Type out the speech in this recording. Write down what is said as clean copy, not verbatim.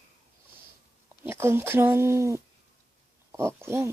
약간 그런 것 같고요.